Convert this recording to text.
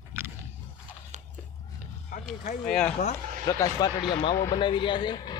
અહીંયા પ્રકાશ પાટડિયા માવો બનાવી રહ્યા છે.